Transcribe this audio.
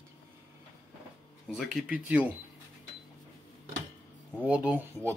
Закипятил воду. Вот.